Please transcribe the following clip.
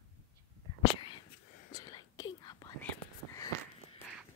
Capture him to like gang up on him.